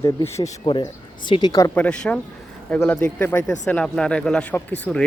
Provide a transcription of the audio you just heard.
বিশেষ করে city corporation, এগুলা দেখতে পাইতেছেন আপনার, এগুলা সব কিছু।